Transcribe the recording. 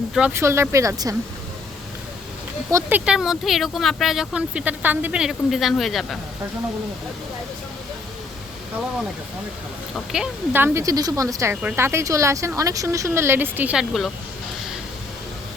Drop shoulder পেয়ে যাচ্ছেন। প্রত্যেকটার মধ্যে এরকম আপনারা যখন ফিতাটা টান দিবেন, এরকম ডিজাইন হয়ে যাবে। ফ্যাশনেবলের মধ্যে কালার অনেক আছে, অনেক কালার। ওকে, দাম দিচ্ছি 250 টাকা করে। তাতেই চলে আসেন। অনেক সুন্দর সুন্দর লেডিস টি শার্টগুলো।